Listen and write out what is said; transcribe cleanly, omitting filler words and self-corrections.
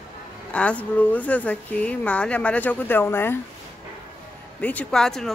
As blusas aqui, malha de algodão, né? R$ 24.